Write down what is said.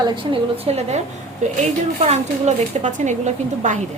Collection, এগুলো ছেলেদের। তো এই যে রূপার আংটিগুলো দেখতে পাচ্ছেন, এগুলো কিন্তু বাহিরে।